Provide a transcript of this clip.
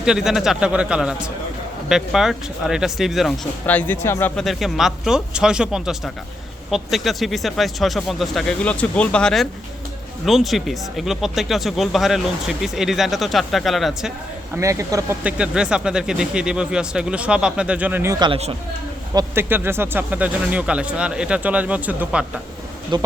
একটা ডিজাইনে চারটা করে কালার আছে। ব্যাক পার্ট আর এটা স্লিভসের অংশ। প্রাইস দিচ্ছি আমরা আপনাদেরকে মাত্র 650 টাকা। প্রত্যেকটা থ্রি পিসের প্রাইস 650 টাকা। এগুলো হচ্ছে গোলবাহারের loan three piece. এগুলো প্রত্যেকটা হচ্ছে গোলবাহারের loan three piece. এই ডিজাইনটা তো চারটা কালার আছে। আমি এক এক করে প্রত্যেকটা ড্রেস আপনাদেরকে দেখিয়ে দেবো ভিউয়ার্সরা। এগুলো সব আপনাদের জন্য নিউ কালেকশন। প্রত্যেকটা ড্রেস হচ্ছে আপনাদের জন্য নিউ কালেকশন। আর এটা চলে আসবে হচ্ছে দোপাট্টা।